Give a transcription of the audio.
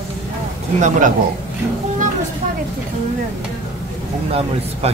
콩나물하고 콩나물 스파게티 당면이요. 콩나물 스파게티.